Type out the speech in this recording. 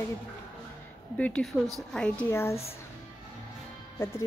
Beautiful ideas. Badri.